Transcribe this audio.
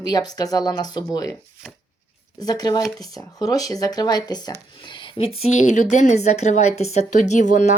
Я б сказала, над собою. Закривайтеся, хороші, закривайтеся. Від цієї людини закривайтеся, тоді вона.